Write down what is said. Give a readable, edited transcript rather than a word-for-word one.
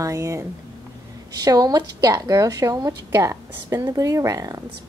Show them what you got, girl. Show them what you got. Spin the booty around.